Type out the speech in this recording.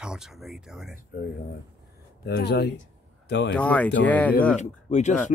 Hard to read though, isn't it? Very hard. There's a died. Died, yeah, look. We just.